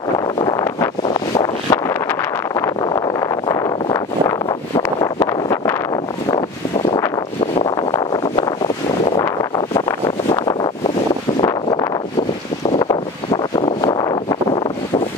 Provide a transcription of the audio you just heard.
(no speech)